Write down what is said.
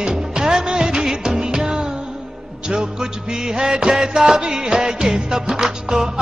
है मेरी दुनिया। जो कुछ भी है जैसा भी है ये सब कुछ तो।